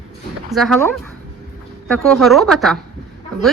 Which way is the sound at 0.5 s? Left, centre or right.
Centre.